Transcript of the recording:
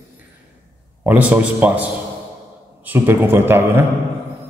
Olha só o espaço. Super confortável, né?